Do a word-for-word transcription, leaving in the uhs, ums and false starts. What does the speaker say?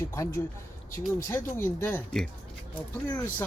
관주 지금 세 동인데 예. 어, 프리리스.